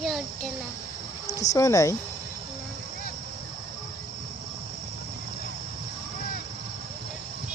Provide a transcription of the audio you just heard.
উঠতে না। কিছু হয় নাই। না।